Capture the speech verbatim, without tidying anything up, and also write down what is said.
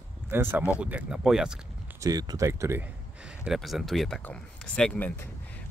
Ten samochód jak na pojazd tutaj, który reprezentuje taką segment.